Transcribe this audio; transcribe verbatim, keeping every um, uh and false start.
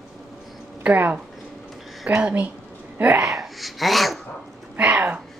Growl. Growl at me. Growl. Growl.